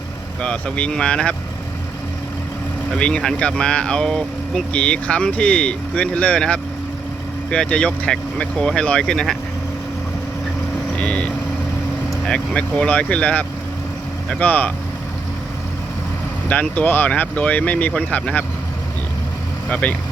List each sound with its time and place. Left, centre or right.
0.4 s speech: centre
2.9 s speech: centre
10.9 s speech: centre
16.5 s speech: centre
19.7 s speech: centre